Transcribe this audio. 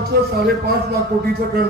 5.5 लाख कोटीचं कर्ज.